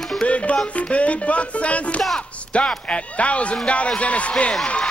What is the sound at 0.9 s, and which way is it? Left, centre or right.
Speech, left.